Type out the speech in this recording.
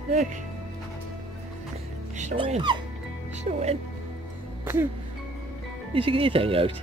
Look. Snowman. Snowman. Is ik niet hangout?